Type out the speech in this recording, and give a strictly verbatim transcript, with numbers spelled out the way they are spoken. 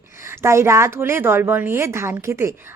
তাই রাত হলে দলবল নিয়ে ধান খেতে।